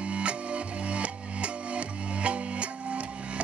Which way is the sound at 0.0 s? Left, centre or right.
Right.